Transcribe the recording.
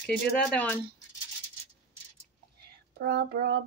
Okay, do the other one. Bra, bra.